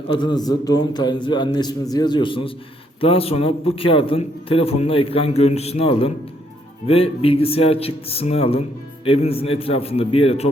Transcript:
Adınızı, doğum tarihinizi ve anne isminizi yazıyorsunuz. Daha sonra bu kağıdın telefonla ekran görüntüsünü alın ve bilgisayar çıktısını alın. Evinizin etrafında bir yere.